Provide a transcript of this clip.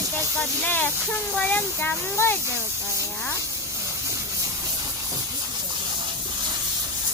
될 건데 큰 거랑 작은 걸 될 거예요.